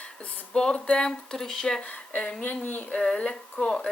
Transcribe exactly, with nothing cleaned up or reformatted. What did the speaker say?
Z bordem, który się e, mieni e, lekko.